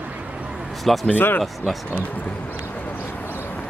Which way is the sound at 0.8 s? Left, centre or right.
Centre.